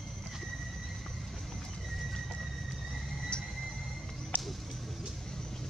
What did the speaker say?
(no speech)